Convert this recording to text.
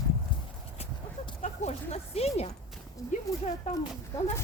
Оце також насіння, їм уже там далеко.